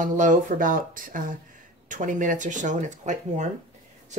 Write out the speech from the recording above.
On low for about 20 minutes or so, and it's quite warm. So